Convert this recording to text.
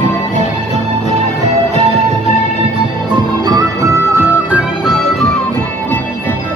(no speech)